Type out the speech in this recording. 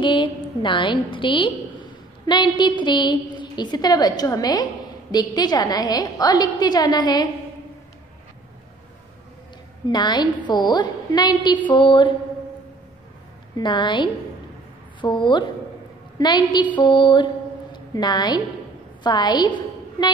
9 3 93। इसी तरह बच्चों हमें देखते जाना है और लिखते जाना है। 9 4 94, 9 4 94, 9 5।